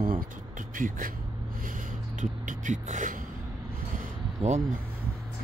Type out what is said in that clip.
А, тут тупик. Тут тупик. Ладно.